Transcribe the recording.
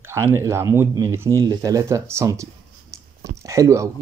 عن العمود من 2 ل 3 سنتي. حلو قوي.